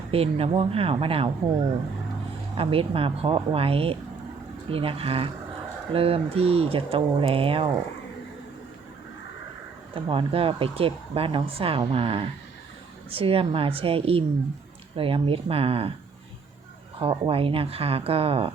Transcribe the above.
เป็นมะม่วงหาวมะนาวโฮ เอาเม็ดมาเพาะไว้ นี่นะคะ เริ่มที่จะโตแล้ว ตะมอนก็ไปเก็บบ้านน้องสาวมา เชื่อมมาแช่อิ่มเลยเอาเม็ดมา เพาะไว้นะคะก็